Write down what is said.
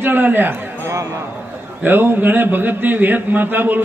ચડાલ્યા. એવું ગણે ભગતની વેત માતા બોલું.